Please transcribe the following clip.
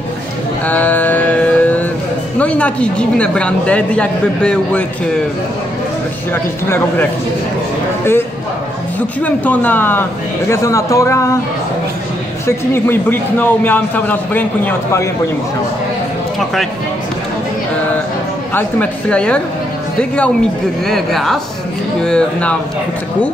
No i na jakieś dziwne brandedy jakby były, czy jakieś dziwne rogreki. Wrzuciłem to na Rezonatora. Przeciwnik mój bricknął, miałem cały czas w ręku, nie odpaliłem, bo nie musiałem. Okej. Ultimate Slayer wygrał mi grę raz na WCQ.